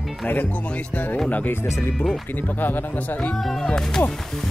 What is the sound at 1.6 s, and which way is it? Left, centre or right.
Speech, left.